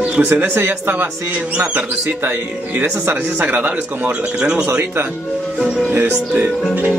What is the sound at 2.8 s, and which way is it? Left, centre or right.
Speech, right.